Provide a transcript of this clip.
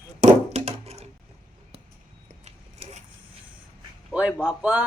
ઓય બાપા.